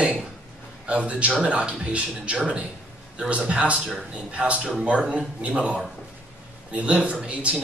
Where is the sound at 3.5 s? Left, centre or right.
Right.